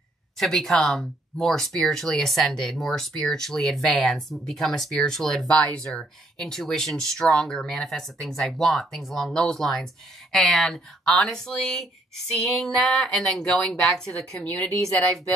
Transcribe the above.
to become more spiritually ascended, more spiritually advanced, become a spiritual advisor, intuition stronger, manifest the things I want, things along those lines. And honestly, seeing that and then going back to the communities that I've built.